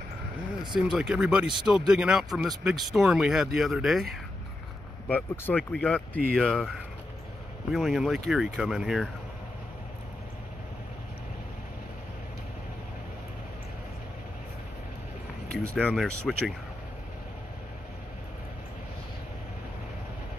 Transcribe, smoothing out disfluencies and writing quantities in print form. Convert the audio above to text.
It seems like everybody's still digging out from this big storm we had the other day. But looks like we got the Wheeling and Lake Erie coming here. He was down there switching.